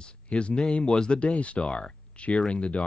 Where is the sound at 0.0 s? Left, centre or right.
Centre.